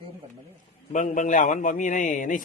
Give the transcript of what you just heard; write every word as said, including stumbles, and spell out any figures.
เบิ่งเบิ่งแล้วมันบ่มีในใน